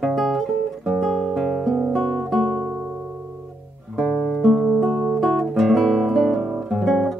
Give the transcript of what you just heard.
(no speech)